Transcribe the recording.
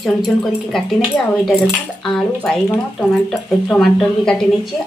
ଚୁନ ଚୁନ କରିକି କାଟି ନେବି। ଆଉ ଏଇଟା ଦେଖନ୍ତୁ, ଆଳୁ, ବାଇଗଣ, ଟମାଟର ବି କାଟି ନେଇଛି।